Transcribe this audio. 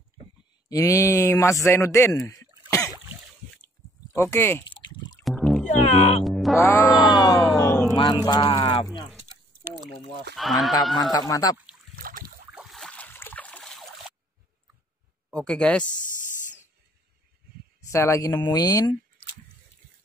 Ini Mas Zainuddin. Oke. Wow, mantap. Mantap, mantap, mantap. Oke guys. Saya lagi nemuin.